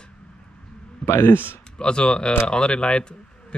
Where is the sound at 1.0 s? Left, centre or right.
Left.